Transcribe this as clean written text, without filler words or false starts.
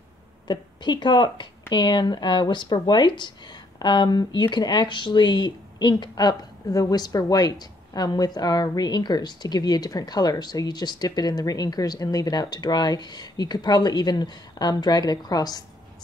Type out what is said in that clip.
The Peacock and Whisper White. You can actually ink up the Whisper White with our reinkers to give you a different color. So you just dip it in the reinkers and leave it out to dry. You could probably even drag it across.